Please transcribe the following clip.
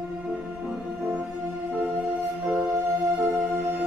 (no speech)